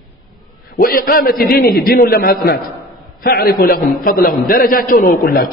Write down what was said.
وإقامة دينه ዲኑን ለማጽናት። فاعرفوا لهم فضلهم ደረጃቸውን እወቁላቸው።